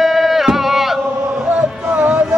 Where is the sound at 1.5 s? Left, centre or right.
Right.